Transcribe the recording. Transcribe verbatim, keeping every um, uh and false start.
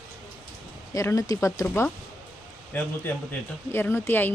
இரநூத்தி பத்து ரூபா. இரநூத்தி ஐம்பத்தி எட்டு. இரநூத்தி.